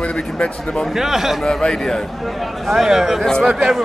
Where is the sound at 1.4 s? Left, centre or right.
Centre.